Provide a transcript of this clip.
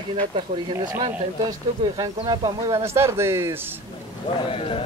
Hinataq Orígenesmanta. Entonces tukuy qankunapaq muy buenas tardes.